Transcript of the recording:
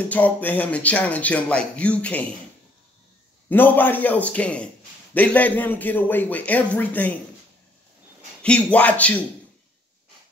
Talk to him and challenge him like you can. Nobody else can. They let him get away with everything. He watch you.